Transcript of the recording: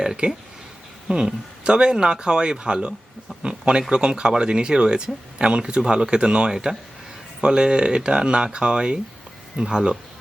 আর কি। তবে না খাওয়াই ভালো। অনেক রকম খাবার জিনিসই রয়েছে, এমন কিছু ভালো খেতে নয় এটা, ফলে এটা না খাওয়াই ভালো।